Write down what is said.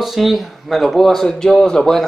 Sí, me lo puedo hacer yo, lo pueden